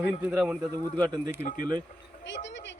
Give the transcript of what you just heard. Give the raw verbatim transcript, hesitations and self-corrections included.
नवीन पिंजरा म्हणून त्याचं उद्घाटन देखील केलंय.